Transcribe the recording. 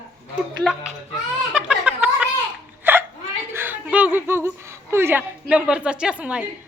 कुठला? बघू बघू. पूजा नंबरचा चष्मा आहे.